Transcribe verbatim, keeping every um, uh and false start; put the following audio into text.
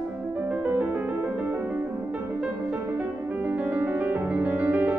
(no speech)